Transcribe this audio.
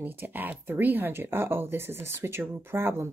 I need to add 300. Uh-oh, this is a switcheroo problem.